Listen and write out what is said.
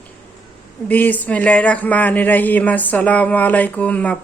বিসমিল্লাহির রহমানির রহিম। আসসালামু আলাইকুম।